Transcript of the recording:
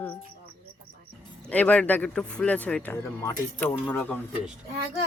এবার দেখ একটু ফুলেছে ওইটা। এটা মাটিরটা অন্যরকম টেস্ট। হ্যাঁ গো।